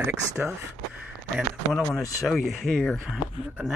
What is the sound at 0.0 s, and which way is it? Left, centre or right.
Speech, right.